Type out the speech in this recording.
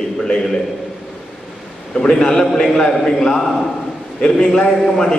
பிள்ளைகளே, எப்படி நல்ல பிள்ளைங்களா இருப்பீங்களா? இருப்பீங்களா? இருக்க மாட்டீங்களா?